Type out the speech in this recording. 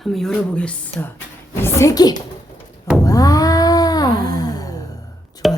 한번 열어보겠어. 이 새끼. 와. 좋아.